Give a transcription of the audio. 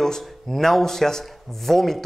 Náuseas, vómitos.